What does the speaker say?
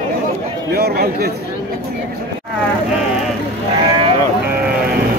134.